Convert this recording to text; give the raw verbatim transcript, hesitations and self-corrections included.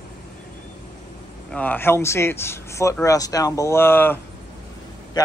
Uh, helm seats, footrest down below. Got